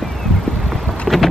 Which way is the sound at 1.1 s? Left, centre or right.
Centre.